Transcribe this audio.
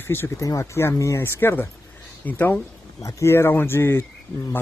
Edifício que tenho aqui à minha esquerda. Então, aqui era onde